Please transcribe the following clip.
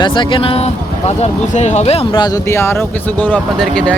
বেচা কেনা বাজার বুঝেই হবে। আমরা যদি আরো কিছু গরু আপনাদেরকে।